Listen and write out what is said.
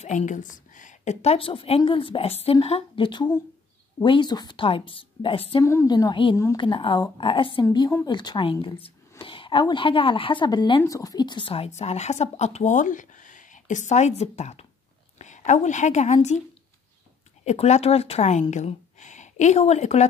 Angles. ال types of angles بقسمها ل two ways of types، بقسمهم لنوعين ممكن أقسم بيهم ال triangles. أول حاجة على حسب ال length of each sides، على حسب أطوال ال sides بتاعته. أول حاجة عندي equilateral triangle. إيه هو ال equilateral؟